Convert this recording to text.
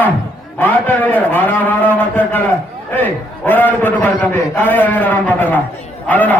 மாட்ட வீரர் வாடா வாடா மச்சக்கால. ஏய், ஒரு ஆள் தொட்டு பாரு தம்பி, காலையா வீரரான்னு பாத்துக்கலாம். அடடா.